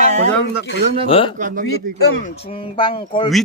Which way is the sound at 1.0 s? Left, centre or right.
Left.